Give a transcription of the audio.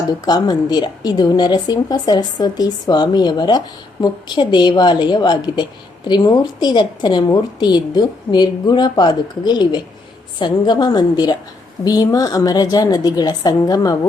ಪಾದುಕಾ ಮಂದಿರ. ಇದು ನರಸಿಂಹ ಸರಸ್ವತಿ ಸ್ವಾಮಿಯವರ ಮುಖ್ಯ ದೇವಾಲಯವಾಗಿದೆ. ತ್ರಿಮೂರ್ತಿ ದತ್ತನ ಮೂರ್ತಿಯಿದ್ದು ನಿರ್ಗುಣ ಪಾದುಕಗಳಿವೆ. ಸಂಗಮ ಮಂದಿರ. ಭೀಮಾ ಅಮರಜ ನದಿಗಳ ಸಂಗಮವು.